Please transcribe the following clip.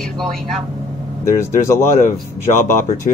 Going up. There's a lot of job opportunities.